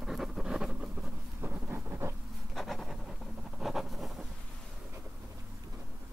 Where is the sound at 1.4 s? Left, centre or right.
Right.